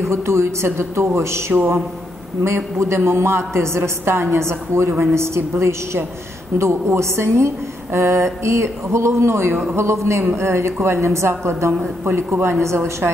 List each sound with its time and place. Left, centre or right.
0.0 s a woman's voice: right